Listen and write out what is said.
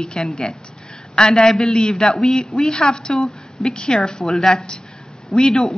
Can get. And I believe that we have to be careful that we do.